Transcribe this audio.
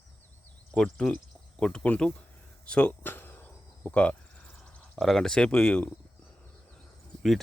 కొట్టుకుంటూ సో ఒక అరగంట సేపు వీటి.